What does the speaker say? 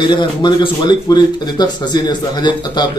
Jumanakas walik purt'anitax sasin hasta jallallt'atäpta.